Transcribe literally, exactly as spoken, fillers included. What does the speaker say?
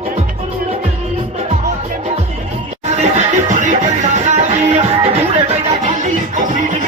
(no speech)